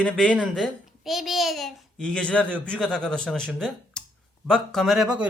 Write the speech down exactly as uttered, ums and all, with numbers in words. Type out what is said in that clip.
Beni beğenin de. Bebeğim. İyi geceler de öpücük at arkadaşlarına şimdi. Bak kameraya bak öyle.